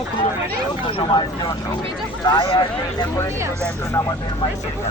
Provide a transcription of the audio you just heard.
সময়ের জন্য। তাই আর দেরি না করে চলে আসুন আমাদের মাইকের।